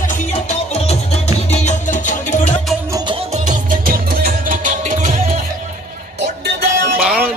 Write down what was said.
ಭಾಳ.